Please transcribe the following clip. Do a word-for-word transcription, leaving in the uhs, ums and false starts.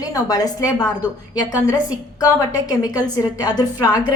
ನಾವು ಬಳಸಲೇಬಾರ್ದು, ಯಾಕಂದರೆ ಸಿಕ್ಕಾಪಟ್ಟೆ ಕೆಮಿಕಲ್ಸ್ ಇರುತ್ತೆ ಅದ್ರ ಫ್ರಾಗ್ರೆನ್ಸ್.